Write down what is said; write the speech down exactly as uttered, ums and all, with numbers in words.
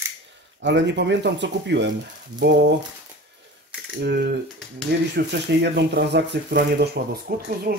Ale nie pamiętam, co kupiłem, bo yy, mieliśmy wcześniej jedną transakcję, która nie doszła do skutku z